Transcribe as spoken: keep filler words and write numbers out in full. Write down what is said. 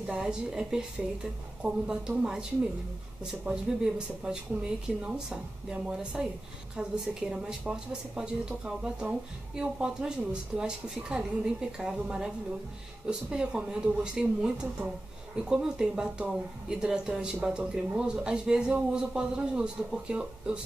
É perfeita como batom mate mesmo. Você pode beber, você pode comer que não sai, demora a sair. Caso você queira mais forte, você pode retocar o batom e o pó translúcido. Eu acho que fica lindo, impecável, maravilhoso. Eu super recomendo, eu gostei muito então. E como eu tenho batom hidratante e batom cremoso, às vezes eu uso o pó translúcido, porque eu, eu